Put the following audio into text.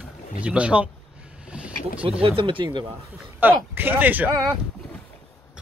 一般枪不会这么近对吧？哎，Kingfish。